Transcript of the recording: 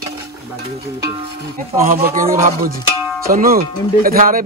କଣ ହବ କେମିତି ଭାବୁଛି ସୋନୁ। ଏ ଥାରେ।